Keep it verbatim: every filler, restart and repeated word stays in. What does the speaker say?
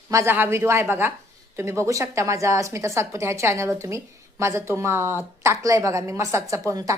माझा हा व्हिडिओ आहे बघा, तुम्ही बघू शकता माझा स्मिता सातपुते ह्या चॅनलवर तुम्ही माझा तो मा टाकलाय बघा, मी मसाजचा पण टाक.